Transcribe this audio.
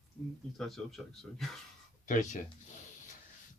Gitar çalıp şarkı söylüyorum. Peki.